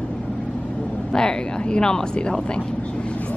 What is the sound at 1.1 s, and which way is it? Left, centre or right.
Speech, centre.